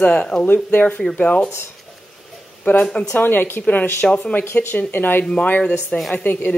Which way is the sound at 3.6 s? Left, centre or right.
Left.